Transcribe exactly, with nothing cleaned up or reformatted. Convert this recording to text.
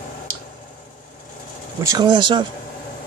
What you call that stuff?